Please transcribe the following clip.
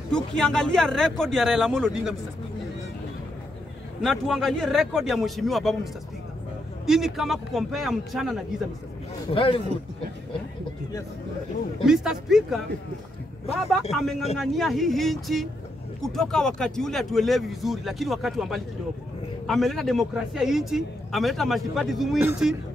Tukiangalia record ya Raila Amolo Odinga, Mr. Speaker, na tuangalie record ya Mheshimiwa Babu, Mr. Speaker, hii ni kama kucompare mchana na giza, Mr. Speaker. Very good. Yes. Mr. Speaker, Baba ameng'ang'ania hii nchi kutoka wakati ule hatuelewi vizuri, lakini wakati wa mbali kidogo. Ameleta demokrasia nchi, ameleta multipartyism nchi.